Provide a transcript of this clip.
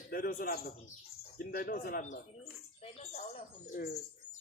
ไดโนเสาร์แล้วพุ่น กินไดโนเสาร์แล้ว กินไดโนเสาร์แล้วพุ่น เออ